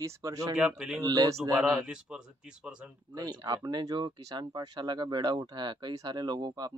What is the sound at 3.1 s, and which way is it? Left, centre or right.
Speech, right.